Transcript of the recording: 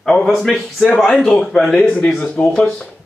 Aber was mich sehr beeindruckt beim Lesen dieses Buches,